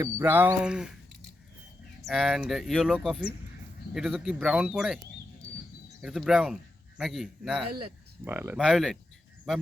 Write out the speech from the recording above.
Brown and yellow coffee. এটা তো কি ব্রাউন পড়ে? এটা তো ব্রাউন নাকি না? ভায়োলেট। ভায়োলেট।